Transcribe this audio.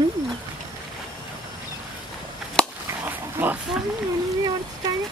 உடச்சிட்டாங்க.